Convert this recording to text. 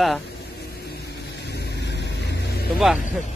Sumpah.